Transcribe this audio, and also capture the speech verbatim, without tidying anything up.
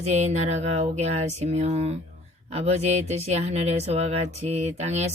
아버지의 나라가 오게 하시며 아버지의 뜻이 하늘에서와 같이 땅에서.